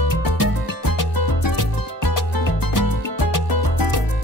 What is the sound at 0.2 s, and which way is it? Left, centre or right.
Music, left.